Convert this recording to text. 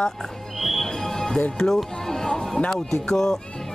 Del Club Náutico.